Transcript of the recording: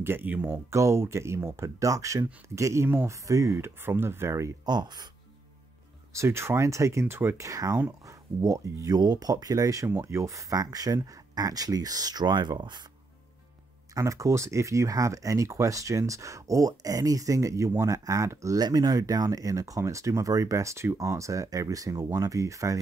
Get you more gold, get you more production, get you more food from the very off. So try and take into account what your population, what your faction actually strive off. And of course, if you have any questions or anything that you want to add, let me know down in the comments. Do my very best to answer every single one of you.